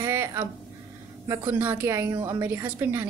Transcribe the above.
है। अब मैं खुद नहा के आई हूँ, अब मेरे हस्बैंड नहाने।